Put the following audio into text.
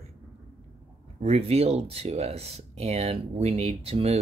revealed to us, and we need to move.